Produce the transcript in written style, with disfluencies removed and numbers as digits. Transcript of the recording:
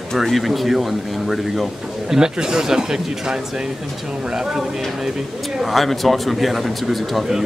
Very even keel and ready to go. And after he throws that pick, do you try and say anything to him, or after the game maybe? I haven't talked to him yet. I've been too busy talking to you.